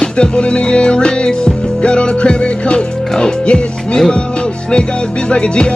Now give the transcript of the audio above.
Step on a nigga in rigs. Got on a cranberry coat. Yes, me and my hoe. Snake eyes bitch like a G.I.